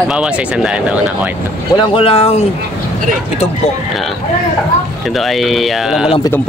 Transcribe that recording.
Bawas sa 100 daw nakuha ito. Kulang-kulang 70. Ito ay Kulang-kulang 70.